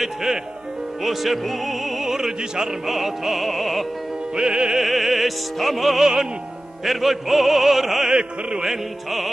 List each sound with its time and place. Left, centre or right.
0.0 s speech: centre
1.0 s music: centre
4.4 s music: right
4.7 s music: centre
8.1 s music: right
8.6 s music: centre